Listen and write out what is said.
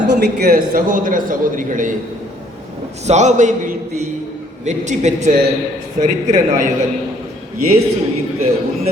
அன்புமிக்க சகோதர சகோதரிகளே, சாவை வீழ்த்தி வெற்றி பெற்ற சரித்திர நாயகன் இயேசு உயிர்த்த உன்னத.